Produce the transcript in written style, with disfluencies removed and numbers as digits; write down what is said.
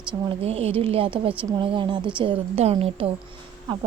പച്ചമുളക് എരിവില്ലാത്ത പച്ചമുളകാണ്, അത് ചെറുതാണ് കേട്ടോ. അപ്പോൾ.